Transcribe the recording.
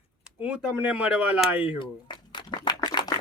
હું તમને મળવા લાવી હું.